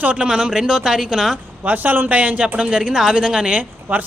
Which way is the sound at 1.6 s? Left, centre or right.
Right.